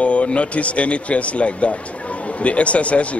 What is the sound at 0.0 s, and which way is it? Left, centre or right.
Speech, left.